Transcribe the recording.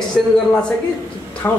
Exchange गर्न लाग्छ कि ठाउँ।